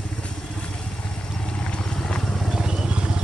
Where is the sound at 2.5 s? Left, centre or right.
Right.